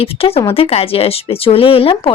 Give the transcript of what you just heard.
টিপসটা তোমাদের কাজে আসবে। চলে এলাম।